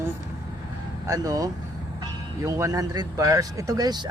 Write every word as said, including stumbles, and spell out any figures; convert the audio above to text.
Ano, yung one hundred bars. Ito guys,